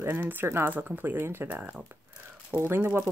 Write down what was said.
And insert nozzle completely into valve. Holding the